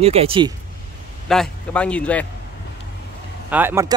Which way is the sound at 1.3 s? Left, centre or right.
Centre.